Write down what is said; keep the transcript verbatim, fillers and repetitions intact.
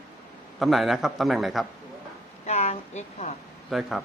ตำแหน่งนะครับ ตำแหน่งไหนครับ กลาง X ค่ะ ได้ครับ